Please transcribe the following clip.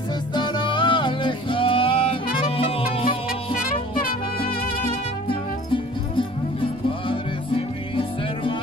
Se estará alejando. Mis padres y mis hermanos.